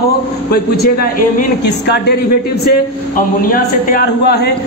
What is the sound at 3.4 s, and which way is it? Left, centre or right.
Speech, left.